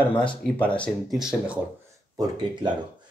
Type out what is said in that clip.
Más y para sentirse mejor. Porque claro,